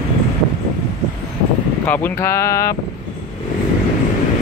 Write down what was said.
ขอบคุณครับ